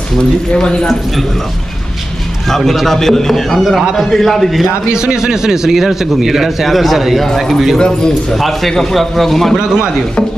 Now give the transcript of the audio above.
आप बोला था आप ये लीजिए। अंदर आप हिला दीजिए। आप ये सुनिए सुनिए सुनिए सुनिए, इधर से घूमिए, इधर से आप इधर आइए ताकि वीडियो हाथ से एक बार पूरा पूरा घुमा, पूरा घुमा दियो।